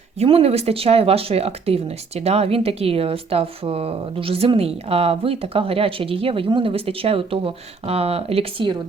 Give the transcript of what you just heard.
Йому не вистачає вашої активності. Да? Він такий став дуже земний, а ви така гаряча, дієва, йому не вистачає того еліксіру.